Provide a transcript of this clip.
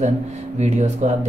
Videos को आप।